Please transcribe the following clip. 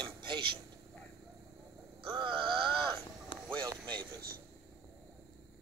Impatient. "Grrr!" wailed Mavis.